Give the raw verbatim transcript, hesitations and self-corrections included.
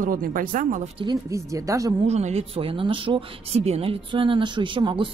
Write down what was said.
Родный бальзам, алофтилин везде, даже мужу на лицо я наношу, себе на лицо я наношу, еще могу.